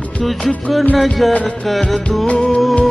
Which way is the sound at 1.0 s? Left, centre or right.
Centre.